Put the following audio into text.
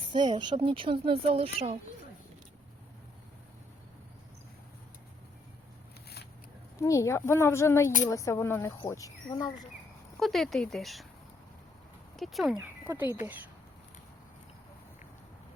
Все, щоб нічого не залишав. Ні, вона вже наїлася, вона не хоче. Вона вже. Куди ти йдеш? Кітюня, куди йдеш?